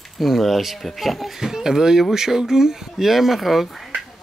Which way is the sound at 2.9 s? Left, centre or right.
Centre.